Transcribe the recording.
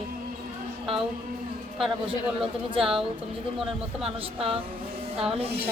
তাও পাড়াপড়শি বললো তুমি যাও, তুমি যদি মনের মতো মানুষ পাও তাহলে।